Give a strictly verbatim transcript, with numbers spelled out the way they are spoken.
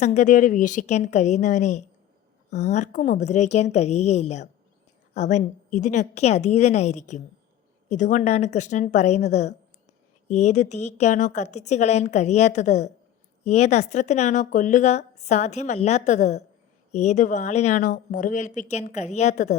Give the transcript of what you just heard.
നിസ്സംഗതയോടെ വീക്ഷിക്കാൻ കഴിയുന്നവനെ ആർക്കും ഉപദ്രവിക്കാൻ കഴിയുകയില്ല. അവൻ ഇതിനൊക്കെ അതീതനായിരിക്കും. ഇതുകൊണ്ടാണ് കൃഷ്ണൻ പറയുന്നത്, ഏത് തീക്കാണോ കത്തിച്ചു കളയാൻ കഴിയാത്തത്, ഏത് അസ്ത്രത്തിനാണോ കൊല്ലുക സാധ്യമല്ലാത്തത്, ഏത് വാളിനാണോ മുറിവേൽപ്പിക്കാൻ കഴിയാത്തത്.